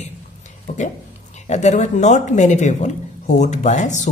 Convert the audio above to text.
Okay, there were not many people who would buy.